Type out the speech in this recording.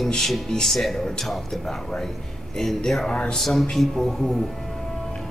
Should be said or talked about, right? And there are some people who